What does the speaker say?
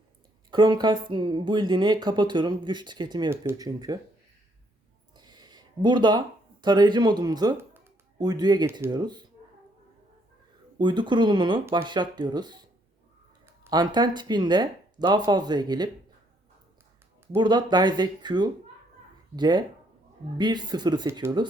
Chromecast build'ini kapatıyorum. Güç tüketimi yapıyor çünkü. Burada tarayıcı modumuzu uyduya getiriyoruz. Uydu kurulumunu başlat diyoruz. Anten tipinde daha fazlaya gelip burada DirectQ C 1.0'ı seçiyoruz.